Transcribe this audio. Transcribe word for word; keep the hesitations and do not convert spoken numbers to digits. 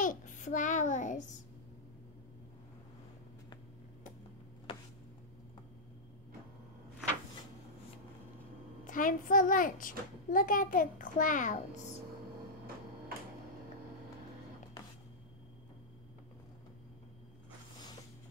Flowers. Time for lunch. Look at the clouds.